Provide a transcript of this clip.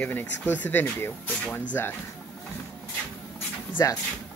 Give an exclusive interview with one Zeth. Zeth,